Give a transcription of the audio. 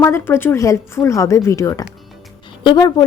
তোমাদের প্রচুর হেল্পফুল হবে ভিডিওটা। এবার।